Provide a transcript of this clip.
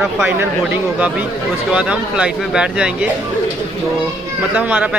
Final boarding होगा अभी, उसके बाद हम फ्लाइट में बैठ जाएंगे। तो मतलब हमारा।